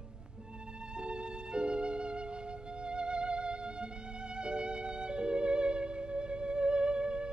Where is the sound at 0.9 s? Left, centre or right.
Right.